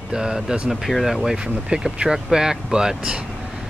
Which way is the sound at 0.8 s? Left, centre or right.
Centre.